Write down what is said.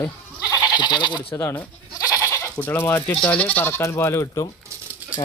കുട്ടികളെ കുടിച്ചതാണ്. കുട്ടികളെ മാറ്റിയിട്ടാൽ കറക്കാൻ പാല് കിട്ടും.